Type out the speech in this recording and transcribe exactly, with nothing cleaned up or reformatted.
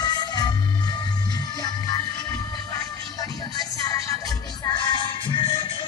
Yang makin terpatri pada masyarakat pedesaan.